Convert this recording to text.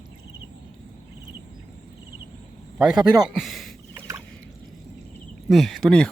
ไปครับพี่น้อง นี่ตัวนี้